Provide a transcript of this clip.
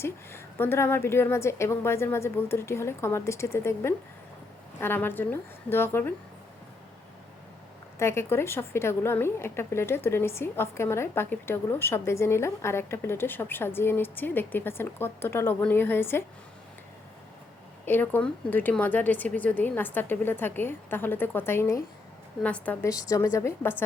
বন্ধুরা, আমার ভিডিওর মাঝে এবং ভয়েসের মাঝে ভুল ত্রুটি হলে ক্ষমার দৃষ্টিতে দেখবেন আর আমার জন্য দোয়া করবেন। তা এক এক করে সব পিঠাগুলো আমি একটা প্লেটে তুলে নিচ্ছি। অফ ক্যামেরায় বাকি পিঠাগুলো সব বেজে নিলাম আর একটা প্লেটে সব সাজিয়ে নিচ্ছি। দেখতেই পাচ্ছেন কতটা লোভনীয় হয়েছে। এরকম দুইটি মজার রেসিপি যদি নাস্তার টেবিলে থাকে তাহলে তো কথাই নেই, নাস্তা বেশ জমে যাবে বাচ্চা।